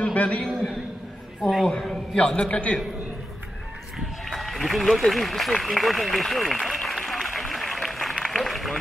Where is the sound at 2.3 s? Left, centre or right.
Left.